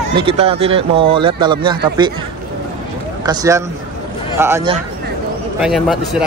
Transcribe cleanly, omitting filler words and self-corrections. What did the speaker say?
Ini kita nanti mau lihat dalamnya, tapi kasihan AA-nya pengen banget istirahat.